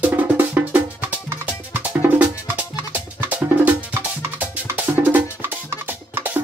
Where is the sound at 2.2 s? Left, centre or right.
Right.